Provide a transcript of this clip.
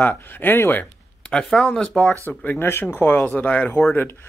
Anyway, I found this box of ignition coils that I had hoarded.